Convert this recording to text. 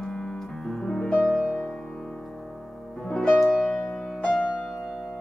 (no speech)